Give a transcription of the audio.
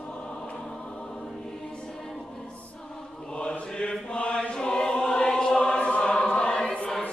What if my joys and comforts